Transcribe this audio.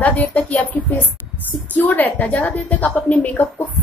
देर तक ये आपकी फेस सिक्योर रहता है, ज़्यादा देर तक आप अपने मेकअप को।